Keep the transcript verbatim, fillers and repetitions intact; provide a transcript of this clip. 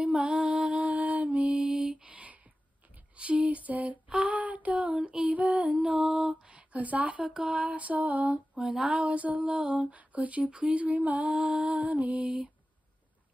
Remind me? She said, I don't even know, 'cause I forgot our song when I was alone. Could you please remind me?